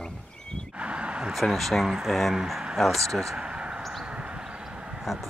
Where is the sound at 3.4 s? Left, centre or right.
Centre.